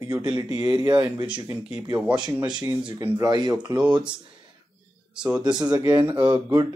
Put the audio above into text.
utility area in which you can keep your washing machines, you can dry your clothes. So this is again a good